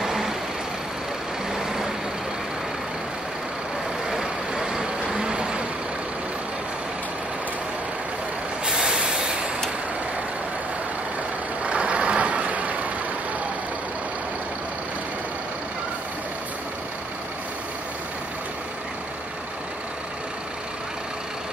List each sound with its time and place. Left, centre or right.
0.0 s vehicle: centre
1.5 s vehicle: centre
4.1 s vehicle: centre
8.6 s vehicle: centre
11.6 s vehicle: right